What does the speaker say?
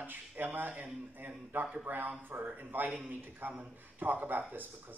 Emma and Dr. Brown for inviting me to come and talk about this, because